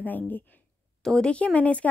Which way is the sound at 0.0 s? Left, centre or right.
Left.